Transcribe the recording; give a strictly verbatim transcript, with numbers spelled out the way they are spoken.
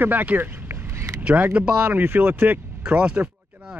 Come back here. Drag the bottom. You feel a tick. Cross their fucking eye.